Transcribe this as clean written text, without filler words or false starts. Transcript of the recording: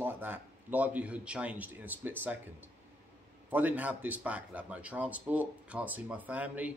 Like that, livelihood changed in a split second. If I didn't have this back, I'd have no transport, can't see my family.